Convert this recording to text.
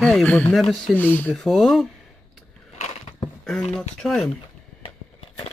Okay, we've never seen these before, and let's try them.